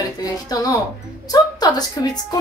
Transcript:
れてる人のちょっと私首突っ込ん